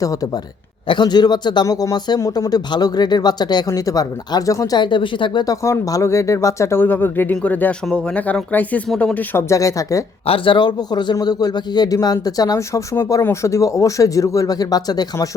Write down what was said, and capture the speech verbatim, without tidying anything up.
হতে পারে। এখন জিরো বাচ্চার দামও কম আছে, মোটামুটি ভালো গ্রেডের বাচ্চাটা এখন নিতে পারবেন। আর যখন চাহিদা বেশি থাকবে তখন ভালো গ্রেডের বাচ্চাটা ওইভাবে গ্রেডিং করে দেওয়া সম্ভব হয় না, কারণ ক্রাইসিস মোটামুটি সব জায়গায় থাকে। আর যারা অল্প খরচের মধ্যে কোয়েল পাখিকে ডিমে আনতে চান, আমি সবসময় পরামর্শ দিব অবশ্যই জিরো কোয়েল পাখির বাচ্চা দিয়ে খামার।